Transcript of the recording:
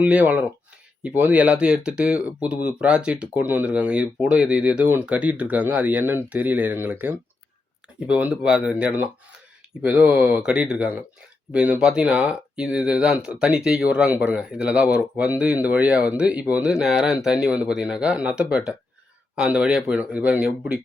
புல்லே வளரும். இப்போ வந்து எல்லாத்தையும் எடுத்துகிட்டு புது புது ப்ராஜெக்ட் கொண்டு வந்திருக்காங்க. இது கூட இது இது ஏதோ ஒன்று கட்டிகிட்டு இருக்காங்க. அது என்னன்னு தெரியல எங்களுக்கு. இப்போ வந்து இந்த இடம் தான் இப்போ ஏதோ கட்டிகிட்டு இருக்காங்க. இப்போ இது பார்த்தீங்கன்னா இதுதான் தண்ணி தேக்கி விட்றாங்க பாருங்கள். இதில் தான் வரும். வந்து இந்த வழியாக வந்து இப்போ வந்து நேராக இந்த தண்ணி வந்து பார்த்தீங்கன்னாக்கா நத்தப்பேட்டை அந்த வழியாக போயிடும். இது பாருங்கள் எப்படி.